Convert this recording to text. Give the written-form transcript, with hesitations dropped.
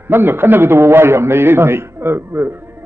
ꯅꯪꯒ ꯈꯟꯅꯒꯗꯕ ꯋꯥ ꯌꯥꯝ ꯂꯩꯔꯦꯅꯦ꯫